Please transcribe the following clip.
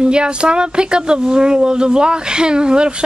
Yeah, so I'm gonna pick up the vlog in a little.